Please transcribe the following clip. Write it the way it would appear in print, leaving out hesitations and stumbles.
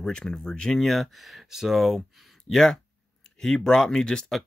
Richmond, Virginia. So yeah, he brought me just a